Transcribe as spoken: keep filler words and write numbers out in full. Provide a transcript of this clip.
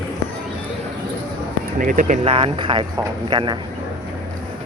อันนี้ก็จะเป็นร้านขายของเหมือนกันนะ